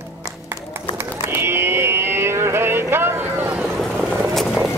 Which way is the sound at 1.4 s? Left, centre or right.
Right.